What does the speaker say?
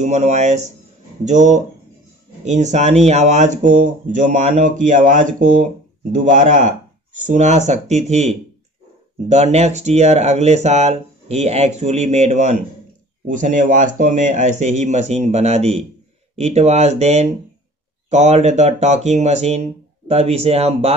Human voice, जो इंसानी आवाज़ को, जो मानव की आवाज़ को दोबारा सुना सकती थी। The next year, अगले साल, he actually made one, उसने वास्तव में ऐसे ही मशीन बना दी। It was then called the talking machine, तब इसे हम।